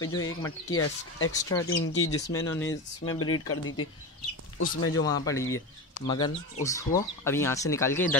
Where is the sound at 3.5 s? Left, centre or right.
Left.